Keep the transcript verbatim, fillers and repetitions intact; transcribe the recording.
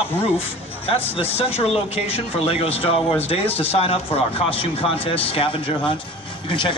Roof. That's the central location for LEGO Star Wars Days to sign up for our costume contest, scavenger hunt. You can check